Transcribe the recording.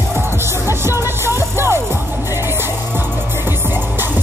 Let's go, let's go, let's go.